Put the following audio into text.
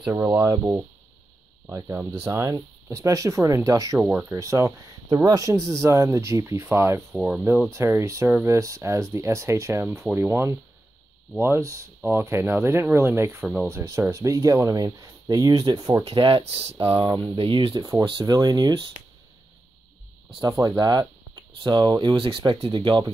It's a reliable design, especially for an industrial worker. So the Russians designed the GP5 for military service as the SHM-41 was. Okay, no, they didn't really make it for military service, but you get what I mean. They used it for cadets. They used it for civilian use, stuff like that. So it was expected to go up